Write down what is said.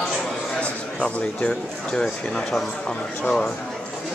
Probably do if you're not on the tour.